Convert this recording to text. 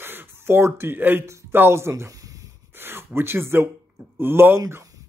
48,000, which is the long